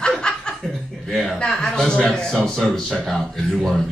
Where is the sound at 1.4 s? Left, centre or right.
Centre.